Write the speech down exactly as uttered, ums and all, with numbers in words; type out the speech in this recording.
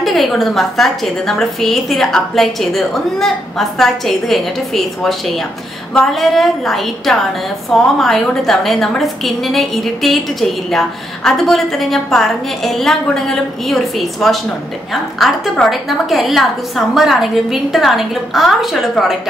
രണ്ട് കൈ കൊണ്ടൊന്ന് മസാജ് ചെയ്ത് നമ്മുടെ ഫേസിൽ അപ്ലൈ ചെയ്ത് ഒന്ന് മസാജ് ചെയ്ത് കഴിഞ്ഞിട്ട് ഫേസ് വാഷ് ചെയ്യാം. വളരെ ലൈറ്റാണ്, ഫോം ആയതുകൊണ്ട് തന്നെ നമ്മുടെ സ്കിന്നിനെ ഇറിറ്റേറ്റ് ചെയ്യില്ല. അതുപോലെ തന്നെ ഞാൻ പറഞ്ഞ എല്ലാ ഗുണങ്ങളും ഈ ഒരു ഫേസ് വാഷിനുണ്ട്. ഞാൻ അടുത്ത പ്രോഡക്റ്റ് നമുക്ക് എല്ലാവർക്കും സമ്മർ ആണെങ്കിലും വിന്റർ ആണെങ്കിലും ആവശ്യമുള്ള പ്രോഡക്റ്റ്.